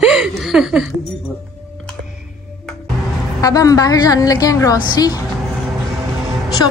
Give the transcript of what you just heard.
अब हम बाहर जाने लगे हैं ग्रॉसरी।